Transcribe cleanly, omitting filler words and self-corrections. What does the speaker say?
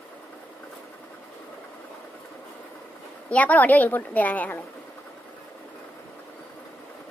यहाँ पर audio input देना है हमें।